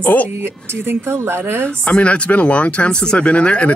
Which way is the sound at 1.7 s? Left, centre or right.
Centre.